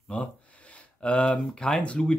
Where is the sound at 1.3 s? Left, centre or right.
Centre.